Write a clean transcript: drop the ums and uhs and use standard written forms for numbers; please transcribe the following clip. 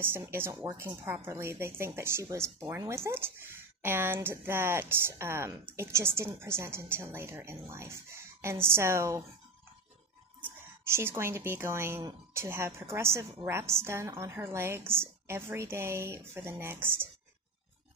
System isn't working properly. They think that she was born with it and that it just didn't present until later in life. And so she's going to be going to have progressive wraps done on her legs every day for the next